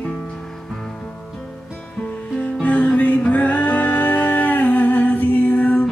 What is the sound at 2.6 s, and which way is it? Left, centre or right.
Music, left.